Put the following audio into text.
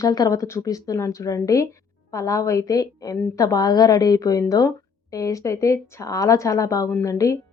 నిమిషాల తర్వాత చూపిస్తున్నాను చూడండి, పలావ్ అయితే ఎంత బాగా రెడీ అయిపోయిందో. టేస్ట్ అయితే చాలా చాలా బాగుందండి.